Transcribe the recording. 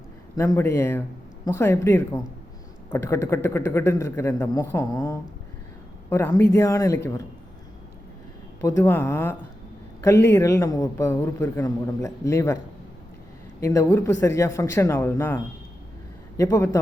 நம்முடைய முகம் எப்படி இருக்கும்? கட்டு கட்டு கட்டு கட்டு கட்டுன்னு இருக்கிற இந்த முகம் ஒரு அமைதியான நிலைக்கு வரும். பொதுவாக கல்லீரல் நம்ம உறுப்பு இருக்குது நம்ம உடம்புல, லிவர். இந்த உறுப்பு சரியாக ஃபங்க்ஷன் ஆகலைன்னா எப்போ பார்த்தாலும்.